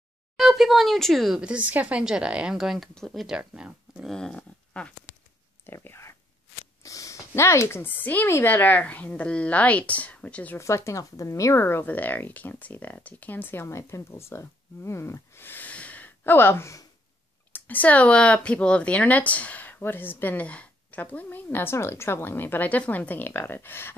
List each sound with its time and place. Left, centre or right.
0.4 s speech: centre
1.4 s speech: centre
4.1 s speech: centre
4.4 s a sound: centre
5.7 s speech: left
6.8 s speech: left
8.3 s speech: left
8.5 s speech: left
10.6 s speech: left
11.6 s speech: left